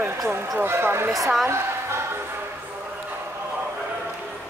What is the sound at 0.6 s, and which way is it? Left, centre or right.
Speech, right.